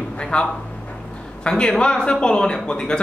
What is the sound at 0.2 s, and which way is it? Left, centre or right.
Speech, centre.